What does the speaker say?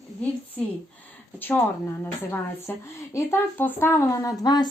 Вівці. Чорна називається. І так поставила на два.